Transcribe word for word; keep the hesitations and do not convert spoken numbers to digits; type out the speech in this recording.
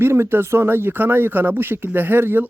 Bir müddet sonra yıkana yıkana bu şekilde her yıl.